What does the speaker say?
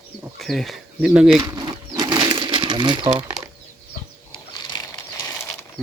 โอเค นิดนึงอีก ยังไม่พอ